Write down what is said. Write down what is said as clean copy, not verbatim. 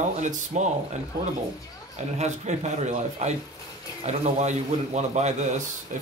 And it's small and portable, and it has great battery life. I don't know why you wouldn't want to buy this.